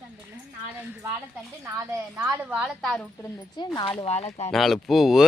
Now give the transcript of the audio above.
4-5 வாழைத்தண்டு, 4 வாழைத்தார் விட்டுருந்துச்சு. 4 வாழைத்தார், 4 பூ.